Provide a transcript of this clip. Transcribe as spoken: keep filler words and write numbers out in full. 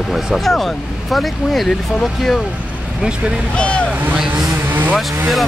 Começar a Não, falei com ele, ele falou que eu não esperei ele passar, mas eu acho que pela